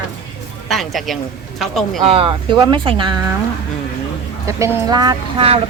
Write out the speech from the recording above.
ต่างจากอย่างข้าวต้มยังไง คือว่าไม่ใส่น้ำ อืม จะเป็นราดข้าวแล้ว